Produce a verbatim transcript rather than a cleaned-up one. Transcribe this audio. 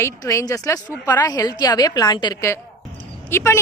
Height ரேஞ்சஸில் சூப்பராக ஹெல்த்தியாகவே plant இருக்குது. இப்போ.